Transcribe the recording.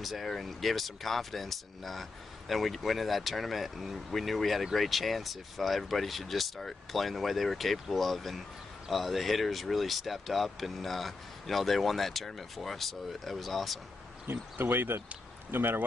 There and gave us some confidence, and then we went into that tournament and we knew we had a great chance if everybody should just start playing the way they were capable of, and the hitters really stepped up, and they won that tournament for us, so it was awesome. The way that no matter what.